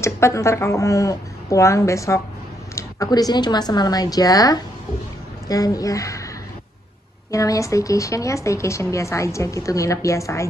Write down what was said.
Cepet ntar kalau mau pulang besok. Aku di sini cuma semalam aja. Dan ya, yang namanya staycation ya staycation biasa aja gitu, nginep biasa aja.